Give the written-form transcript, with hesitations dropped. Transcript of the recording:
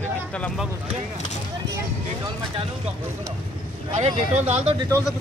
कितना लंबा घुस गया। अरे डेटॉल डाल दो, डेटॉल से।